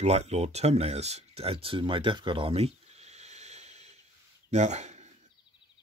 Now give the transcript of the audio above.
Blightlord Terminators to add to my Death Guard army. Now,